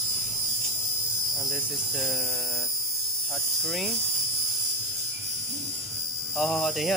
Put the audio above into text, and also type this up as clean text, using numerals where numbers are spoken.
And this is the touch screen. 好好好，等一下。